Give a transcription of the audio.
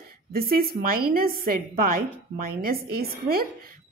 This is minus z by minus a square.